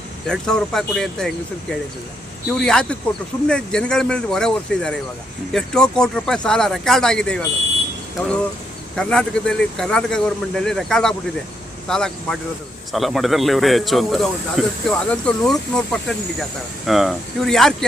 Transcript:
2,000 ರೂಪಾಯಿ ಕೊಡಿ ಅಂತ ಹೆಂಗಸರು ಕೇಳಿರಲಿಲ್ಲ. ಇವ್ರು ಯಾತಕ್ಕೆ ಕೊಟ್ಟರು? ಸುಮ್ಮನೆ ಜನಗಳ ಮೇಲೆ ಹೊರೆ ಹೊರಿಸಿದ್ದಾರೆ. ಇವಾಗ ಎಷ್ಟೋ ಕೋಟಿ ರೂಪಾಯಿ ಸಾಲ ರೆಕಾರ್ಡ್ ಆಗಿದೆ. ಇವಾಗ ಯಾವುದು ಕರ್ನಾಟಕದಲ್ಲಿ, ಕರ್ನಾಟಕ ಗೌರ್ಮೆಂಟ್ನಲ್ಲಿ ರೆಕಾರ್ಡ್ ಆಗ್ಬಿಟ್ಟಿದೆ ಸಾಲ ಮಾಡಿರೋದು. ಸಾಲ ಮಾಡಿದ್ರಲ್ಲಿ ಇವರೇ ಹೆಚ್ಚು ಅಂತ. ಹೌದು, ಅದಂತೂ 100ಕ್ಕೆ 100% ನಿಜ ಸರ್. ಇವ್ರು ಯಾರು?